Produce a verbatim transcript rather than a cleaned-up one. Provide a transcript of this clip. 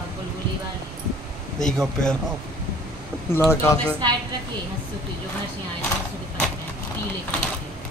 गुलगुली वाली। देखो पहना लड़का से। स्कर्ट रखी हस्सू की, जो घर से आए थे हस्सू के पहनते हैं पीले कलर के।